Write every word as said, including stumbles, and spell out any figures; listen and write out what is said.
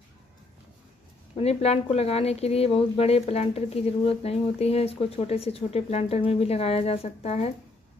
Money plant को लगाने के लिए बहुत बड़े प्लांटर की ज़रूरत नहीं होती है, इसको छोटे से छोटे प्लांटर में भी लगाया जा सकता है।